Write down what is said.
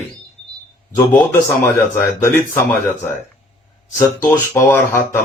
जो बौद्ध समाजाचा आहे, दलित समाजाचा आहे, संतोष पवार हा.